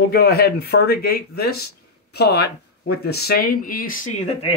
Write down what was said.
We'll go ahead and fertigate this pot with the same EC that they